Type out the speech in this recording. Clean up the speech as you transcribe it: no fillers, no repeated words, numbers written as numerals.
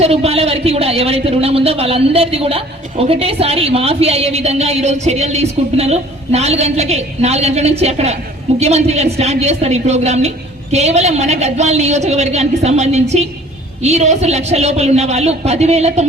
రూపాయల వరకు కూడా ఎవరైతే రుణం ఉందో వాళ్ళందరిది కూడా ఒకటేసారి మాఫీ అయ్యే విధంగా ఈ రోజు చర్యలు తీసుకుంటున్నారు. 4 గంటల నుంచి అక్కడ ముఖ్యమంత్రి గారు స్టార్ట్ చేస్తారు ఈ ప్రోగ్రామ్ ని. కేవలం మన గద్వాల నియోజకవర్గానికి సంబంధించి ఈ రోజు లక్ష లోపల ఉన్న వాళ్ళు 10,000.